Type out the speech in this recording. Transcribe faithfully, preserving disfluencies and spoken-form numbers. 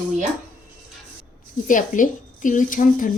घेऊया. इथे आपले तीळ छान थंड.